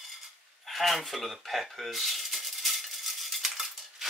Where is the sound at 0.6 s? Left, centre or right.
Centre.